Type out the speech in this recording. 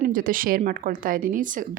ನಿಮ್ಮ ಜೊತೆ ಶೇರ್ ಮಾಡ್ಕೊಳ್ತಾ ಇದ್ದೀನಿ.